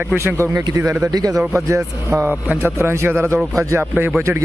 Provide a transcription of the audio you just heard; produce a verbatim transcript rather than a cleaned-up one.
Calculation करून घ्या किती झाले. तर ठीक आहे, जवळपास जे पंच्याहत्तर ऐंशी हजार जवळपास जे आपलं हे बजेट.